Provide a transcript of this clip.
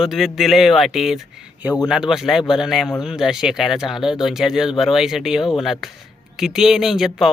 दूध बीत दिलंय वाटीत. हे उन्हात बसलाय, बरं नाही म्हणून जरा शेकायला चांगलं. 2-4 दिवस बरं व्हायसाठी हो उन्हात. किती आहे ना यांच्यात.